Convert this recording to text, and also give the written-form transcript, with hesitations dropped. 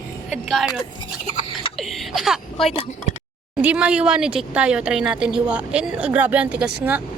Red carrot. Wait lang. Hindi mahiwa ni Jake tayo. Try natin hiwain. Grabe, ang tigas nga.